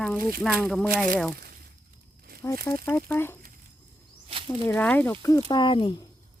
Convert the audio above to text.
นั่งลูกนั่งก็เมื่อยแล้ว ไปไปไปไป ไม่ได้ร้ายดอกคือป้านี่